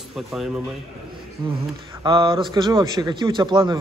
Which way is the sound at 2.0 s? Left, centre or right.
Centre.